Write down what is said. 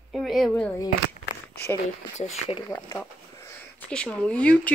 It really is shitty. It's a shitty laptop. Let's get some YouTube.